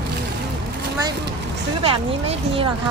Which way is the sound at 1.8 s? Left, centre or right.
Centre.